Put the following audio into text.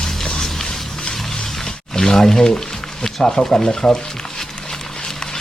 ละลายให้รสชาติเข้ากันนะครับ